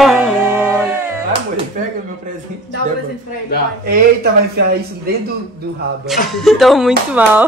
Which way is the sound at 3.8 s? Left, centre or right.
Right.